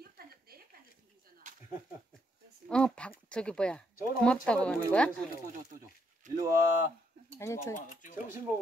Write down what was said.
저기 뭐야. 고맙다고 하는 거야? 또 줘, 또 줘, 또 줘. 일로 와. 아니, 저. 점심 먹어.